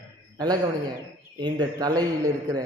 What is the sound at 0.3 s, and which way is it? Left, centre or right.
A man's voice, centre.